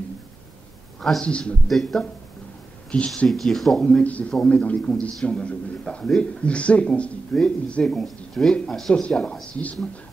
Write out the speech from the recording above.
Racisme d'État qui s'est formé dans les conditions dont je vous ai parlé, il s'est constitué un social racisme.